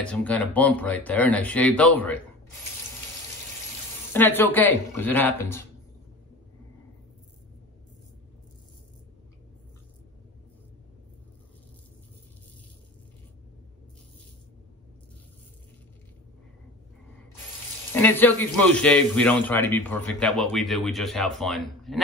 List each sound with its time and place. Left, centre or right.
0.0 s a man's voice: centre
4.1 s a man's voice: centre
17.9 s a man's voice: centre